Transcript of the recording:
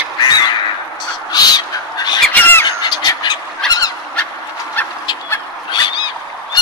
(no speech)